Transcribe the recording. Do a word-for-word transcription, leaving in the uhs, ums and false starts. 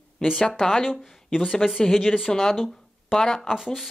nesse atalho e você vai ser redirecionado para a função.